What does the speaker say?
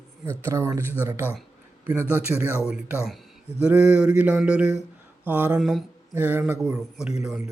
എത്ര വേണ്ടിച്ച് തരാം കേട്ടോ. പിന്നെ ഇതാ ചെറിയ ആവോലി കേട്ടോ. ഇതൊരു 1 കിലോനിലൊരു 6 എണ്ണം 7 എണ്ണമൊക്കെ വീഴും 1 കിലോനിൽ.